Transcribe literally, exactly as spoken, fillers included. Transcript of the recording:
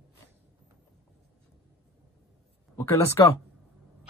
Ok, let's go.